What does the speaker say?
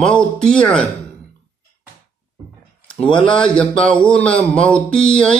মাউতিয়ান ওয়ালা ইয়াতাউনা মাউতিয়ান।